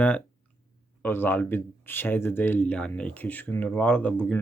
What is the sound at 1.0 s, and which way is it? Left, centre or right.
Speech, centre.